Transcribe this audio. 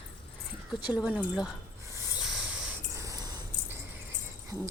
Iko chilo banumlo.